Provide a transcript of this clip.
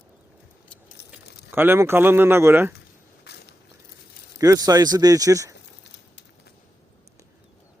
Kalemin kalınlığına göre göz sayısı değişir.